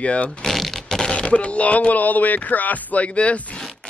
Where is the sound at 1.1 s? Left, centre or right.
Left.